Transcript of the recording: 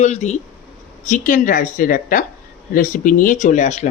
জলদি চিকেন রাইসের একটা রেসিপি নিয়ে চলে আসলাম।